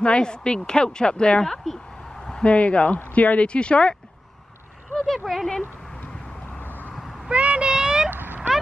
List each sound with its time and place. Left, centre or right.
0.0 s speech: centre
5.0 s speech: centre
7.2 s child singing: centre
8.1 s vehicle: right